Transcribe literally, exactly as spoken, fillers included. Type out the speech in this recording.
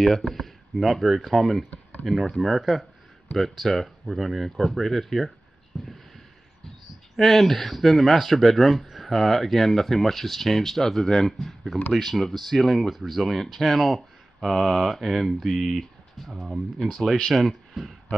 Not very common in North America, but uh, we're going to incorporate it here. And then the master bedroom, uh, again, nothing much has changed other than the completion of the ceiling with resilient channel uh, and the um, insulation.